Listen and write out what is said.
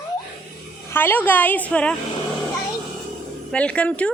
Hello guys പറ. Welcome to.